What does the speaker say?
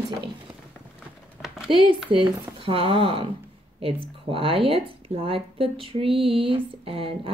This is calm. It's quiet like the trees and